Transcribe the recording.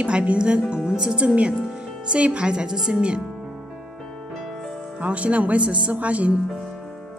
一排平针，我们是正面，这一排才是正面。好，现在我们开始试花型。